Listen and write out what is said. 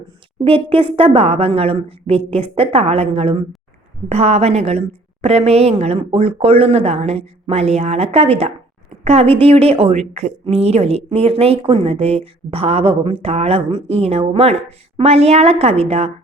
വ്യത്യസ്ത ഭാവങ്ങളും വ്യത്യസ്ത താളങ്ങളും ഭാവനകളും പ്രമേയങ്ങളും ഉൾക്കൊള്ളുന്നതാണ് മലയാള കവിത. കവിതയുടെ ഒഴുക്ക്, നീരൊലി നിർണയിക്കുന്നത് ഭാവവും താളവും ഈണവുമാണ്. മലയാള കവിത.